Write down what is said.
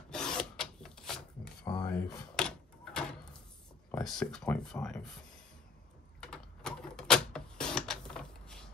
5 by 6.5.